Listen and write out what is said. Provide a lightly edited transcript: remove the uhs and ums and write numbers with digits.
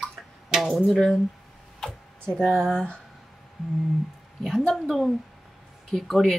오늘은 제가 이 한남동 길거리에.